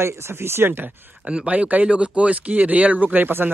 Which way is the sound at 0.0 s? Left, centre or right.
Right.